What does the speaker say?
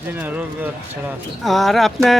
জি না, রবিবার ছাড়া। আর আপনি?